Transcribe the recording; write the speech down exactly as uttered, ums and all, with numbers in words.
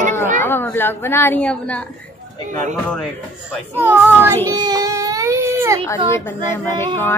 अब हम ब्लॉग बना रही हैं अपना। एक नॉर्मल और एक स्पाइसी। जी। और ये बन रहे हैं हमारे कॉर्न।